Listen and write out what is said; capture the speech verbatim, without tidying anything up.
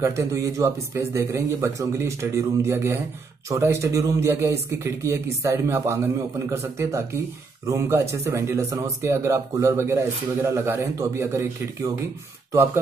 करते हैं तो ये जो आप स्पेस देख रहे हैं ये बच्चों के लिए स्टडी रूम दिया गया है, छोटा स्टडी रूम दिया गया है। इसकी खिड़की एक इस साइड में आप आंगन में ओपन कर सकते हैं ताकि रूम का अच्छे से वेंटिलेशन हो सके। अगर आप कूलर वगैरह एसी वगैरह लगा रहे हैं तो अभी अगर एक खिड़की होगी तो आपका।